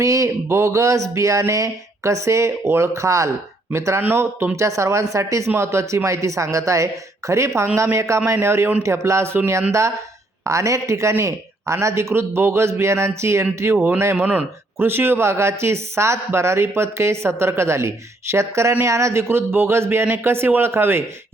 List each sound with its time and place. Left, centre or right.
0.0 s speech: right
4.5 s speech: right
8.8 s speech: right
10.4 s speech: right
14.3 s speech: right
19.3 s speech: right